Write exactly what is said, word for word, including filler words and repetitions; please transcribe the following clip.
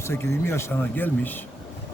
sekiz yirmi yaşlarına gelmiş.